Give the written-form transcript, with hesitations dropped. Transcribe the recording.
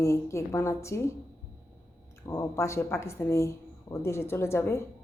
Cake বানাচ্ছি। ও পাশে পাকিস্তানি, ও দেশে চলে যাবে।